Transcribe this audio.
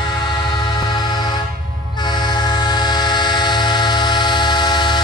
(no speech)